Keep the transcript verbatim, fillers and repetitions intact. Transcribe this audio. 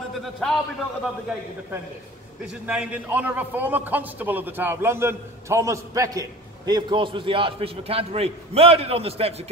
That a tower be built above the gate to defend it. This is named in honour of a former constable of the Tower of London, Thomas Becket. He, of course, was the Archbishop of Canterbury, murdered on the steps of